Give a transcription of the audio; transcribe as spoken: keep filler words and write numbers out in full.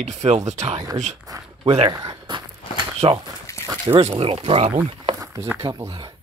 To fill the tires with air. So there is a little problem. There's a couple of